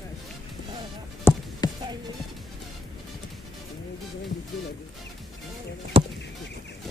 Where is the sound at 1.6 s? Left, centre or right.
Centre.